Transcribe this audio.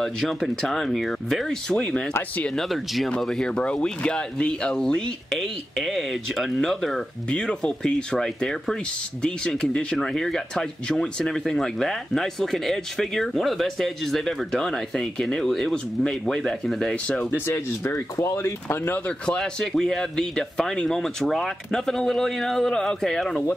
jump in time here. Very sweet, man. I see another gem over here, bro. We got the Elite 8 Edge, another beautiful piece right there. Pretty decent condition right here. Got tight joints and everything like that. Nice looking Edge figure. One of the best Edges they've ever done, I think, and it was made way back in the day, so this Edge is very quality. Another classic. We have the Defining Moments Rock. Nothing a little, you know, a little, okay, I don't know what